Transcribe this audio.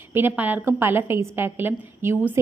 പിന്നെ പലർക്കും പല ഫേസ് പാക്കിലും യൂസ്